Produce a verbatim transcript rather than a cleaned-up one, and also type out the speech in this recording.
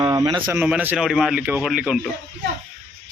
ಮೆಣಸನ್ನು ಮೆಣಸಿನ ಹುಡಿ ಮಾಡಲಿಕ್ಕೆ ಕೊಡಲಿಕ್ಕೆ ಉಂಟು.